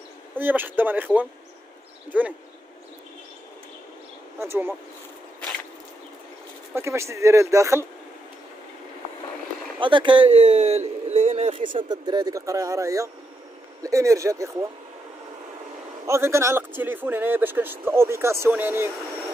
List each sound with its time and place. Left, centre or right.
0.4 s a man's voice: centre
4.4 s a man's voice: centre
6.7 s a man's voice: centre
9.8 s a man's voice: centre
16.1 s a man's voice: centre